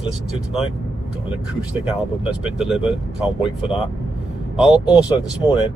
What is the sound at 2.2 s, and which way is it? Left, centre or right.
Speech, centre.